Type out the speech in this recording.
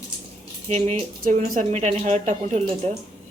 हे मी चवीनुसार मीठ आणि हळद टाकून ठेवलं होतं.